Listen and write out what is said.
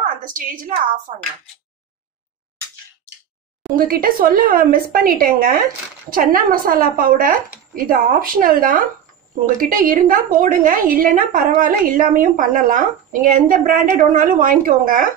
அந்த ஸ்டேஜில் ஆஃப் பண்ணலாம். உங்ககிட்ட சொல்ல மிஸ் பண்ணிட்டேங்க, சன்னா மசாலா பவுடர் இது ஆப்ஷனல் தான். உங்ககிட்ட இருந்தா போடுங்க, இல்லைன்னா பரவாயில்ல, இல்லாமையும் பண்ணலாம். நீங்க எந்த பிராண்டட் வேணாலும் வாங்கிக்கோங்க.